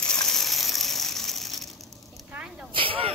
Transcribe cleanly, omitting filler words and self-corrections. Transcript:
It kind of.